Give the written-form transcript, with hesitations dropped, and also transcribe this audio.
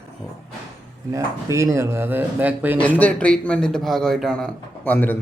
പിന്നെ പെയിനുകൾ, അത് back pain. എന്ത് ട്രീറ്റ്മെൻറ്റിൻ്റെ ഭാഗമായിട്ടാണ് വന്നിരുന്നത്?